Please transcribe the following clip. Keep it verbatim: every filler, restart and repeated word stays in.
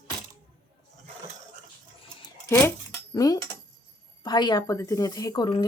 हे मी पहा या पद्धतीने हे करून.